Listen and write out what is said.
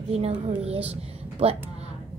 You know who he is, but.